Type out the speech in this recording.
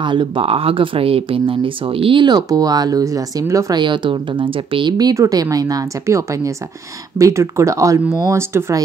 ఆలు బాగా ఫ్రై అయిపోయిందండి. సో ఈలోపు ఆలు ఇలా సిమ్లో ఫ్రై అవుతూ ఉంటుందని చెప్పి బీట్రూట్ ఏమైందా అని చెప్పి ఓపెన్ చేశా. బీట్రూట్ కూడా ఆల్మోస్ట్ ఫ్రై.